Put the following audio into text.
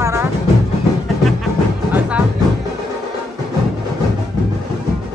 Para? Alsa?